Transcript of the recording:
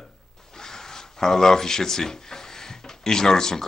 Հա, լավ հիշեցի։ Ինչ նորություն կա։